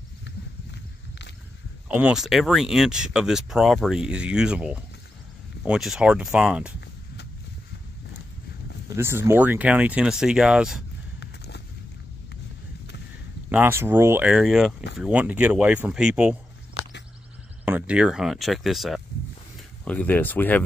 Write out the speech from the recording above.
Almost every inch of this property is usable, which is hard to find. But this is Morgan County, Tennessee, guys. Nice rural area if you're wanting to get away from people. On a deer hunt, check this out. Look at this. We have